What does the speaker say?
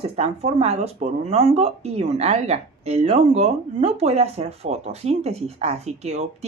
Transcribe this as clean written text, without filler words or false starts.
Están formados por un hongo y un alga. El hongo no puede hacer fotosíntesis, así que obtiene